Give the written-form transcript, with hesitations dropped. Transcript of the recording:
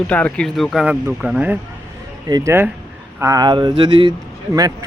Turkish দোকান আর দোকান, হ্যাঁ এইটা। আর যদি মেট্রো।